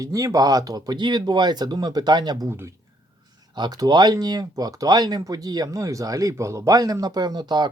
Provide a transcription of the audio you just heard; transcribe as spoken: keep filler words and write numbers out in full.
Дні, багато подій відбувається, думаю, питання будуть. Актуальні, по актуальним подіям, ну і взагалі по глобальним, напевно, так.